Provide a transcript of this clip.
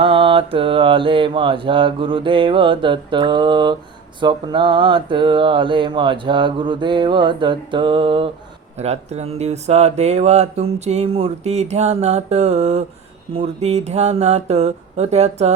आले माझ्या गुरुदेव दत्त, स्वप्नात आले माझ्या गुरुदेव दत्त. रात्रंदिवसा देवा तुमची मूर्ती ध्यानात, मूर्ती ध्यानात त्याचा.